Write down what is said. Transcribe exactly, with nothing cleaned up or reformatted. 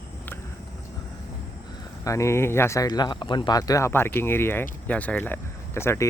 आणि या साईडला आपण पाहतोय, हा पार्किंग एरिया आहे या साईडला, त्यासाठी.